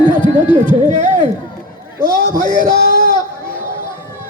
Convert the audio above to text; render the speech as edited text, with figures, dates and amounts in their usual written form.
হাসিনা দিয়েছে। ও ভাইয়েরা।